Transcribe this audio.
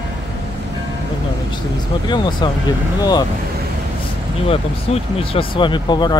Давно я на часы не смотрел на самом деле, ну да ладно. Не в этом суть. Мы сейчас с вами поворачиваем.